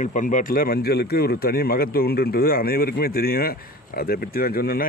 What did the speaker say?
பண்பாட்டில் மஞ்சளுக்கு ஒரு தனி மகத்துவம் உண்டுன்றது அனைவருக்குமே தெரியும். அதை பற்றி நான் சொன்னேன்னா.